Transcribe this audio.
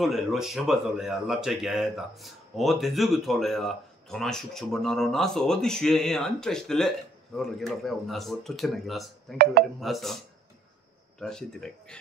ལས་ལོ་གཞོན་པ་ཚོ་ལ་ཡང་བསླབ་བྱ་རྒྱག་ཡ་དང་འོ་དེ་ཚོའི་གི་ཐོག་ལ་ཡང་དོ་སྣང་ཤུགས་ཆེན་པོ་གནང་རོགས་གནང་ཟེར་འོ་དེ་ཞུ་ཡ་ཡིན། ཨ་ནི་བཀྲ་ཤིས་བདེ་ལེགས། ལགས་ལགས་རྒན་ལགས་དཔེ་ཡག་པོ་གནང་སོང་། ཐུགས་རྗེ་གནང་རྒན་ལགས། Thank you very much. ལགས་སོ། བཀྲ་ཤིས་བདེ་ལེགས།